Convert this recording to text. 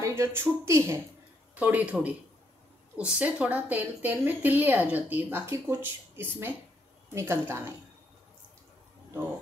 जो छूटती है थोड़ी थोड़ी, उससे थोड़ा तेल में तिल्ली आ जाती है, बाकी कुछ इसमें निकलता नहीं। तो।